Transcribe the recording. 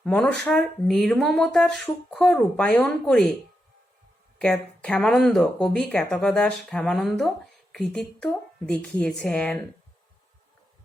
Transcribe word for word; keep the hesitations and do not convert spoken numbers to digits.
মনসার নির্মমতার সূক্ষ্ম রূপায়ণ করে ক্ষেমানন্দ, কবি কেতকাদাস ক্ষেমানন্দ কৃতিত্ব দেখিয়েছেন।